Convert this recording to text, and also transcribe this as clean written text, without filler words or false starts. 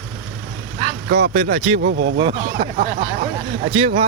ก็เป็นอาชีพของผมครับ อาชีพของ